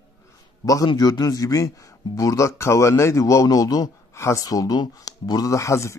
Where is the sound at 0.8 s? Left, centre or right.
Left.